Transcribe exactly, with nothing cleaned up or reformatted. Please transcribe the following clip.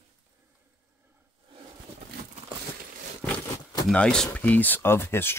Nice piece of history.